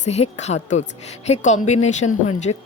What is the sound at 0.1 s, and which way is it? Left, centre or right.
Speech, left.